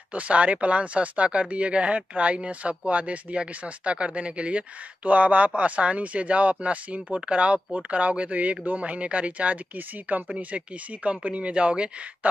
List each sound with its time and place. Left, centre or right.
0.1 s speech: right